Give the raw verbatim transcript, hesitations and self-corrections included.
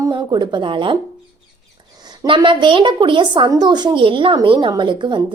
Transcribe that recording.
கொடுப்பதால நம்ம வேண்டக்கூடிய சந்தோஷம் எல்லாமே நம்மளுக்கு வந்து.